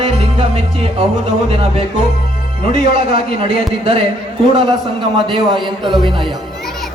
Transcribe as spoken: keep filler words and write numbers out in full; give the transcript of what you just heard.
ಲಿಂಗ ಮೆಚ್ಚಿ ಅಹುದಹುದೆನಬೇಕು, ನುಡಿಯೊಳಗಾಗಿ ನಡೆಯದಿದ್ದರೆ ಕೂಡಲ ಸಂಗಮ ದೇವ ಎಂತಲೂ ವಿನಯ.